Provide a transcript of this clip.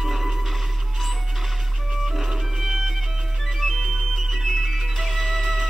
(no speech)